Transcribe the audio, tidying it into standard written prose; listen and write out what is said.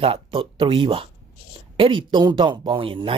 က3ပါ။အဲ့ဒီ3ထောင့်ပေါင်းရင်